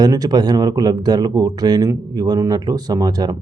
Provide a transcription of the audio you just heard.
10 నుంచి 15 వరకు లబ్ధిదారులకు ట్రైనింగ్ ఇవ్వనున్నట్లు సమాచారం.